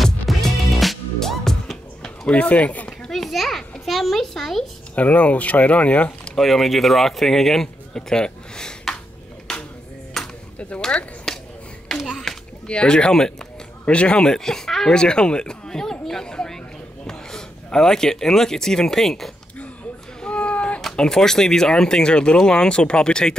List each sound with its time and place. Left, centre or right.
0.0 s music: centre
2.0 s speech: left
3.1 s a sound: centre
4.9 s speech: left
6.3 s speech: centre
9.5 s music: centre
10.2 s chop: centre
10.8 s speech: left
11.3 s a sound: centre
12.0 s children playing: centre
12.6 s speech: centre
20.2 s a sound: left
20.8 s speech: centre